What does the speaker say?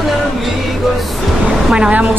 Bueno, me da mucho.